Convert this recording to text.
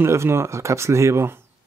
Öffner, also Kapselheber.